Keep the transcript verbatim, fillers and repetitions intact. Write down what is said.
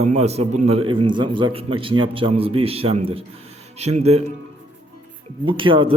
Varsa bunları evinizden uzak tutmak için yapacağımız bir işlemdir. Şimdi bu kağıdı